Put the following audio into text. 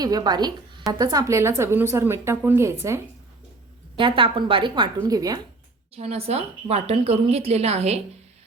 घेऊया बारीक. आताच आपल्याला चवीनुसार मीठ टाकून घ्यायचं आहे. यात आपण बारीक वाटून घेऊया. छान असं वाटण करून घेतलेलं आहे.